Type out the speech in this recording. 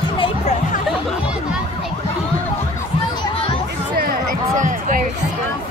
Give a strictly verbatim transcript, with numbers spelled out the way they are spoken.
It's a, it's a Irish school.